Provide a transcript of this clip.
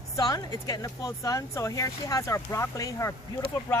Sun, it's getting the full sun. So here she has her broccoli, her beautiful broccoli.